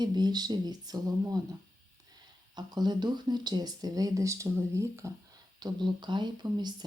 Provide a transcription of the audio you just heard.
Більше від Соломона. А коли дух нечистий вийде з чоловіка, то блукає по місцях.